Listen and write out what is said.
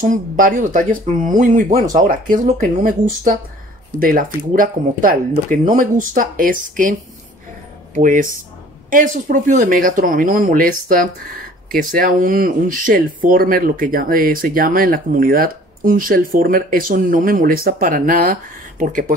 Son varios detalles muy muy buenos. Ahora, ¿qué es lo que no me gusta de la figura como tal? Lo que no me gusta es que, pues, eso es propio de Megatron. A mí no me molesta que sea un Shellformer, lo que ya se llama en la comunidad un Shellformer. Eso no me molesta para nada, porque pues